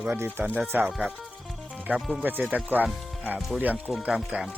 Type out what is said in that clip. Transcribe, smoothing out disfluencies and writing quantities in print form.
วัสดีตอนเช้าๆครับ กับกลุ่มเกษตรกร ผู้เลี้ยงกุ้งกามกราม